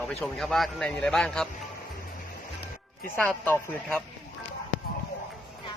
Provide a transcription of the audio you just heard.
เราไปชมกันครับว่าข้างในมีอะไรบ้างครับ พิซซ่าเตาฟืนครับ